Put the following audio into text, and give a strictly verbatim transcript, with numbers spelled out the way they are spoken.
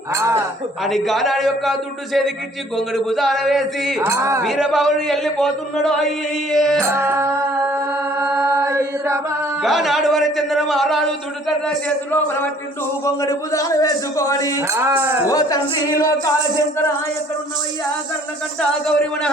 అని గానాడి యొక్క దుడ్డు చేతికిచ్చి గొంగడి భుజాన వేసి వీరబాహుడు వెళ్ళిపోతున్నాడు. అయ్యే గానాడు వర చంద్ర మహారాజు దుడ్డు కర్ర చేతిలో పట్టిండు, గొంగడి భుజాన వేసుకోని, ఓ తండ్రి లోకాల శంకర, ఎక్కడున్నవయ్యా? కర్ణ కంట గౌరి.